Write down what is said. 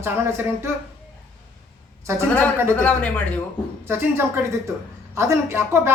Channel ಹೆಸರೇಂಟು Sachin Jamkhandi. ಬದಲಾವಣೆ ಮಾಡಿದೆವು. ಸಚಿನ್ ಜಮಖಂಡಿತ್ತು. ಅದನ್ನ ಯಾಕೋ.